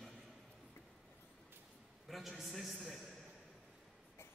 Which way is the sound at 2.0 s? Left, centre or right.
Centre.